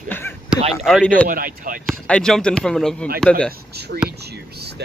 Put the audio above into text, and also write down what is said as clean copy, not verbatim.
I already did. What I touched. I jumped in front of him. I touched tree juice.